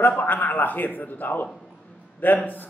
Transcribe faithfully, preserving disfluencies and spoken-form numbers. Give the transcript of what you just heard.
Berapa anak lahir satu tahun? Dan